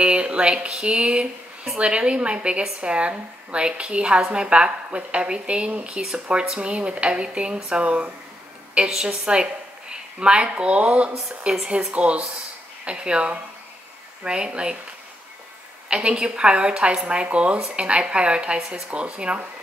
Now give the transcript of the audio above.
Like, he is literally my biggest fan. Like, he has my back with everything. He supports me with everything. So it's just like my goals is his goals, I feel, right? Like, I think you prioritize my goals and I prioritize his goals, you know?